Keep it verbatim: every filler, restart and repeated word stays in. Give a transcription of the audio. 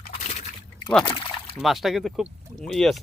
বাহ, মাছটা কিন্তু খুব ইয়ে আছে।